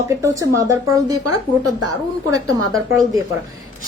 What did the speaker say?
লকেটটা হচ্ছে mother pearl দিয়ে করা, পুরোটা দারুণ করে একটা মাদার পার্ল দিয়ে করা।